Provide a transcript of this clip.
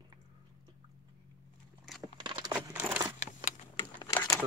So